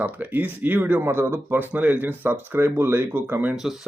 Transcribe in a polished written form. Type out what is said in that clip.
ಸಾರ್ಥಕ. ಈ ವಿಡಿಯೋ ಮಾಡ್ತಾ ಇರೋದು ಪರ್ಸ್ನಲಿ ಹೇಳ್ತೀನಿ, subscribe, like, comments.